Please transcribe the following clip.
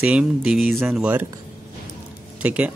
Same division work, ठीक है।